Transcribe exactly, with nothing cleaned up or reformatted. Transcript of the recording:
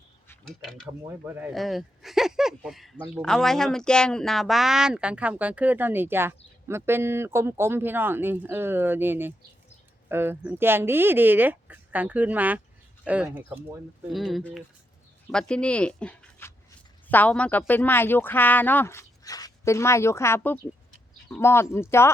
มันกันขโมยบ่ได้ เออ เพราะมันบ่มี เอาไว้ให้มันแจ้งหน้าบ้านกลางค่ำกลางคืนตอนนี้จ้ะมันเป็นกลมๆพี่น้องนี่ เออนี่นี่เออ มันแจ้งดีดีเด้กลางคืนมา เออ ไม่ให้ขโมยมันตื่น อืม ซื่อ บัดที่นี่เสามันก็เป็นไม้ยูคาเนาะเป็นไม้ยูคาปุ๊บมอดมันเจาะ